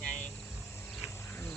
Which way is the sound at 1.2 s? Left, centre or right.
Left.